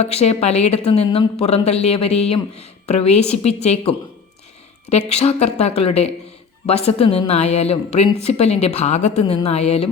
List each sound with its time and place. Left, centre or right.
0.0 s a woman's voice: left